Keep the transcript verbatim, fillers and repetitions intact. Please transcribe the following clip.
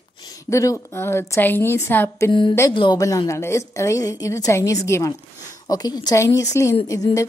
ഇതൊരു Chinese ആപ്പിന്റെ global ലോഞ്ചാണ്. അതായത് ഇത് ചൈനീസ് ഗെയിമാണ്. ഓക്കെ, ചൈനീസിൽ ഇതിന്റെ.